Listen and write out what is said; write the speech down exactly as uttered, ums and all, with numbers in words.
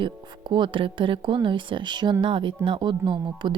Вкотре переконуюся, що навіть на одному подвір'ї.